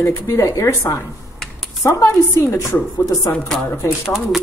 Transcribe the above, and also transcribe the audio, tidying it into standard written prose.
And it could be that air sign. Somebody's seen the truth with the Sun card, okay? Strong.